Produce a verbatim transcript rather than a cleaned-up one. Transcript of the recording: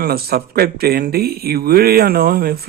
Subscribe చేయండి. ఈ వీడియోను మీ.